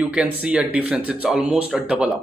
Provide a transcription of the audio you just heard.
You can see a difference. It's almost a double up.